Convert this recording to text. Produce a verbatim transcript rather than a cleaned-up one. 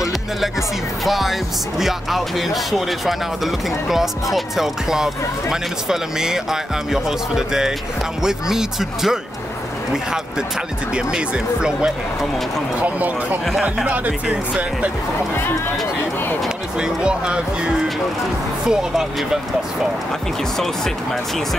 Lunar Legacy Vibes. We are out here in Shoreditch right now at the Looking Glass Cocktail Club. My name is Felami. I am your host for the day. And with me today, we have the talented, the amazing Floetic. Come on, come on, come on, come on. You know how the thing said. Thank you for coming through, my G. Honestly, what have you thought about the event thus far? I think it's so sick, man. Seeing so